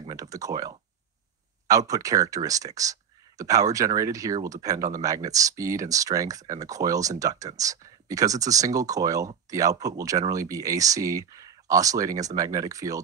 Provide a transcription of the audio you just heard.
Of the coil. Output characteristics. The power generated here will depend on the magnet's speed and strength and the coil's inductance. Because it's a single coil, the output will generally be AC, oscillating as the magnetic field.